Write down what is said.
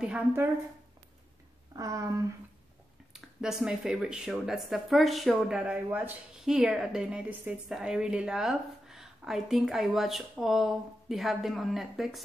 Hunter. That's my favorite show. That's the first show that I watch here at the United States that I really love. I think I watch all, they have them on Netflix.